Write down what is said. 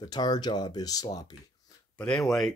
The tar job is sloppy. But anyway,